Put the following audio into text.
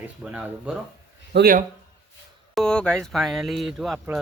બનાવે છે, બરોબર? ઓકે, તો ગાઈસ, ફાઇનલી જો આપણે.